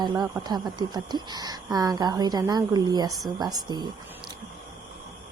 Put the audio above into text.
লগত কথা পাতি পাতি গাহৰি দানা গুলি আছোঁ বাচি।